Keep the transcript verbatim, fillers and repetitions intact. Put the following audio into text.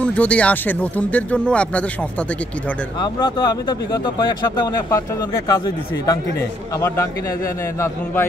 যদি আসে নতুনদের জন্য আপনাদের সংস্থা থেকে কি ধরনের? আমরা তো আমি তো বিগত কয়েক সপ্তাহে অনেক পাঁচ ছজনকে কাজও দিছি ডাঙ্কিনে। আমার ডাঙ্কিনে যে নাজমুল ভাই।